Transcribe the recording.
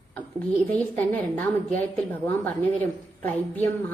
ഗീതയിൽ തന്നെ 2-ാം അധ്യായത്തിൽ ഭഗവാൻ പറഞ്ഞു തരും, ക്ലൈബ്യം.